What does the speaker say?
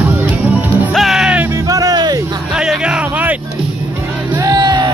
Hey, everybody! How you going, mate?